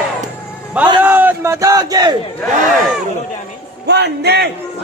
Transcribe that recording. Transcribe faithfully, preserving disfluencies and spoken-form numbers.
Bharat Mata ki Vande.